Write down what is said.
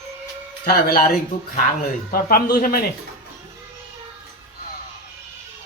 ใช่เวลาเร่งปุ๊บค้างเลย ถอดปั๊มดูใช่ไหมนี่?